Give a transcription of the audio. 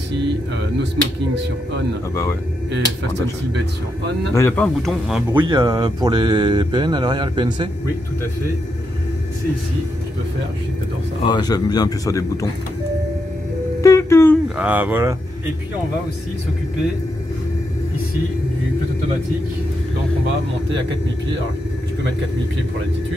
Ici, no smoking sur on. Ah bah ouais. Et fasten seatbelt sur on. Là, il n'y a pas un bouton, un bruit pour les PN à l'arrière, les PNC? Oui, tout à fait. C'est ici, tu peux faire, je sais que t'adores ça. Ah, j'aime bien appuyer sur des boutons. Ah, voilà. Et puis on va aussi s'occuper ici du pilote automatique. Donc on va monter à 4000 pieds. Alors tu peux mettre 4000 pieds pour l'altitude.